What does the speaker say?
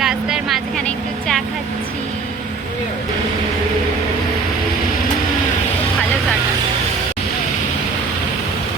রাস্তার মাঝখানে একটু চা খাচ্ছি। খুব ভালো চাটা।